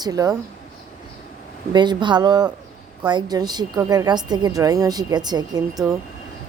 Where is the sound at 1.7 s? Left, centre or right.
Centre.